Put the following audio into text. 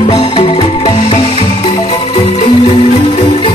(no speech)